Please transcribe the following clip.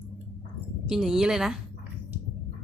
กินอย่างนี้เลยนะ